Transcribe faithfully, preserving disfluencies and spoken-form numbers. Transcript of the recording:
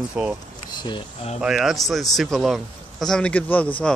For? Shit. Um, Oh yeah, that's like super long. I was having a good vlog as well.